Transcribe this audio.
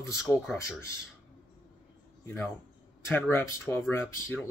The Skullcrushers. You know, 10 reps, 12 reps. You don't